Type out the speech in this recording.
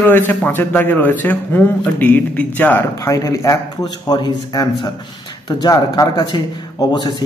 রয়েছে পাঁচের দাগে রয়েছে, whom did the Tsar finally approach for his answer? তো জার কার কাছে অবশেষে